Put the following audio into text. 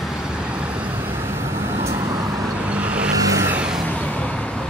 (no speech)